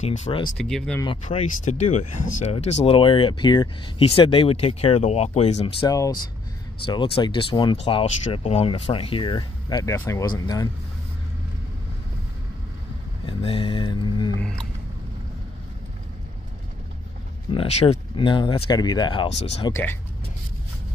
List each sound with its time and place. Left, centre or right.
0.0 s speech: left
0.6 s speech: centre
1.0 s speech: centre
13.3 s mantra: centre
17.5 s speech: left
19.7 s speech: centre